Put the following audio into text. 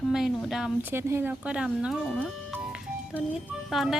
ทำไมหนูดำเช็ดให้แล้วก็ดำเนาะลูกเนาะ ตัวนี้ตอนได้